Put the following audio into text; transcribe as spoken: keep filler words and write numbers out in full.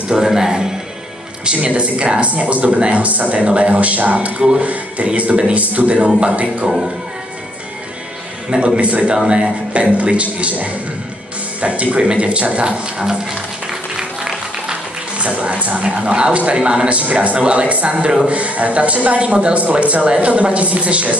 Vzdorné. Všimněte si krásně ozdobného saténového šátku, který je zdobený studenou batikou. Neodmyslitelné pentličky, že? Tak děkujeme, děvčata. Ano. Zaplácáme, ano. A už tady máme naši krásnou Alexandru. Ta předvádí model z kolekce Léto dva tisíce šest.